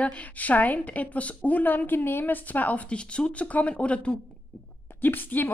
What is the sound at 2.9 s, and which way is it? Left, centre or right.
A woman's voice, left.